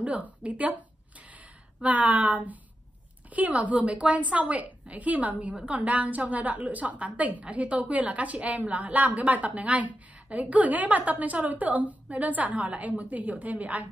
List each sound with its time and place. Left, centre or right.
0.0 s a woman's voice: right